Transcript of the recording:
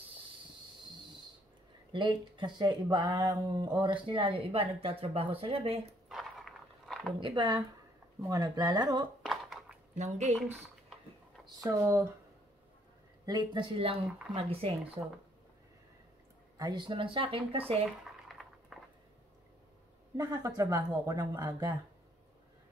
Late kasi iba ang oras nila. Yung iba nagtatrabaho sa gabi. Yung iba, mga naglalaro ng games. So, late na silang magising. So, ayos naman sa akin kasi nakakatrabaho ako ng maaga.